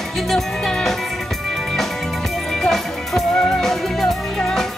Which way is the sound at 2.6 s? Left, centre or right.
Centre.